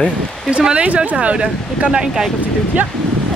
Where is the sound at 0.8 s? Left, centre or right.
Right.